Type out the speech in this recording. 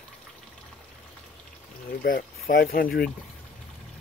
About 500.